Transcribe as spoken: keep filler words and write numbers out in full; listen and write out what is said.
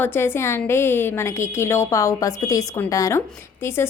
వచ్చేసి అండి మనకి కిలో పావు పసుపు తీసుకుంటారు. తీసే.